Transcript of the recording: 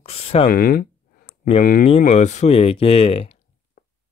성 명림어수에게.